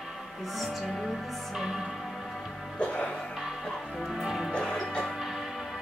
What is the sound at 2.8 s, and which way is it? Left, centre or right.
Music, left.